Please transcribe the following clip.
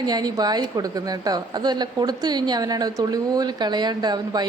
ഞാൻ ഈ വായി കൊടുക്കുന്നത് കേട്ടോ. അതുമല്ല, കൊടുത്തു കഴിഞ്ഞാൽ അവനാണ് തുള്ളി പോലും കളയാണ്ട് അവൻ.